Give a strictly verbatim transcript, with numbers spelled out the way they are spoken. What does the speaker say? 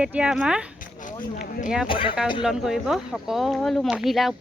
এতিয়া আমাৰ এয়া পতাকা উত্তোলন কৰিব সকলো মহিলা।